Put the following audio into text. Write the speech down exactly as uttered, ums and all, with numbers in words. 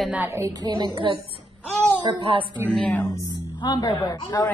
And that I came and cooked her past few meals. Hamburger. All right.